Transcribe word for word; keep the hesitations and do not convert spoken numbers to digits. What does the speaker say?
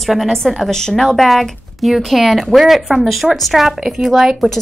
Reminiscent of a Chanel bag. You can wear it from the short strap if you like, which is